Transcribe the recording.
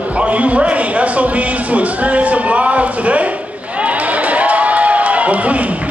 Are you ready, SOBs, to experience him live today? Well, please.